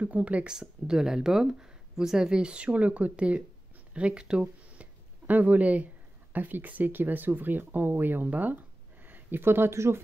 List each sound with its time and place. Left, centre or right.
0.0 s speech: right
0.5 s speech: centre
5.2 s speech: right